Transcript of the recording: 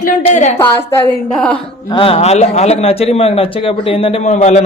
Pasta తింటా. వాళ్ళకి నచ్చడి మనకు నచ్చ కాబట్టి ఏంటంటే మనం వాళ్ళని.